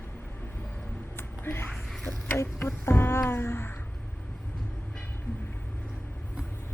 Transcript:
이쁘다, 이쁘다.